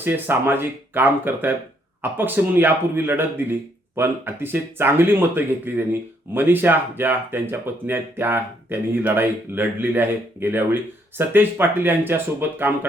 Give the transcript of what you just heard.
सामाजिक काम करतायत. अपक्ष म्हणून यापूर्वी लढत दिली, पण अतिशय चांगली मतं घेतली त्यांनी. मनीषा ज्या त्यांच्या पत्नी आहेत, त्यांनी ही लढाई लढलेली आहे गेल्यावेळी. सतेज पाटील यांच्यासोबत काम.